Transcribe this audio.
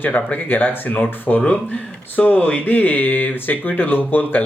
వచ్చేటప్పటికి Galaxy note 4. So ఇది security లూపోల్.